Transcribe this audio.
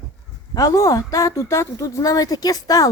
Алло, тату, тату, тут з нами таке стало.